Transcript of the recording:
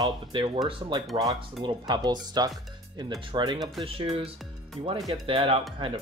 But there were some like rocks and little pebbles stuck in the treading of the shoes. You want to get that out kind of